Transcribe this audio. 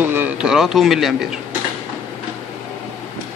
تقراه 2 ملي امبير.